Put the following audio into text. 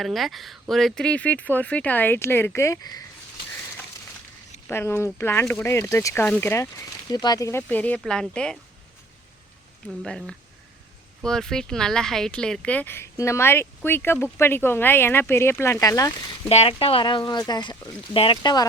பாருங்க, ஒரு 3 feet 4 feet ஹைட்டில் இருக்குது. பாருங்கள், உங்கள் பிளான்ட் கூட எடுத்து வச்சு காமிக்கிறேன். இது பார்த்தீங்கன்னா பெரிய பிளான்ட்டு. பாருங்கள், 4 ஃபீட் நல்லா ஹைட்டில் இருக்குது. இந்த மாதிரி குயிக்காக புக் பண்ணிக்கோங்க. ஏன்னா பெரிய பிளான்ட்டெல்லாம் டேரெக்டாக வரவங்க.